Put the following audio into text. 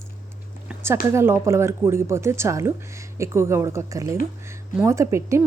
చక్కగా లోపల వరకు ఉడికిపోతే చాలు, ఎక్కువగా ఉడకక్కర్లేదు. మూత పెట్టి.